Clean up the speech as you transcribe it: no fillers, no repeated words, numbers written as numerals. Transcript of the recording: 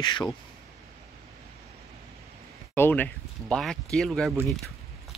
Show. Show, né? Bah, que lugar bonito.